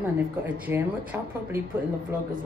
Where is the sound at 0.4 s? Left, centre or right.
Centre.